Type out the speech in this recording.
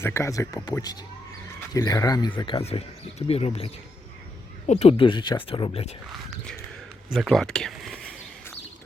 Заказуй по почті, в телеграмі заказуй, і тобі роблять. Отут дуже часто роблять закладки.